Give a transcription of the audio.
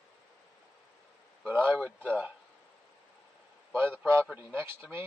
But I would buy the property next to me.